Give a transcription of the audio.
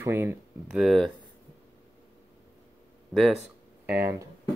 Between this and